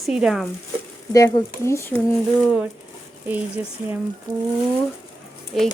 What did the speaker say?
Serum, দেখো কি সুন্দর। এই যে শ্যাম্পু, এই।